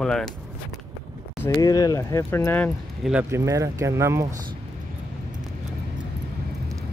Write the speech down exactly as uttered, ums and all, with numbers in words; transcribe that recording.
La ven? Seguir la Heffernan y la primera que andamos.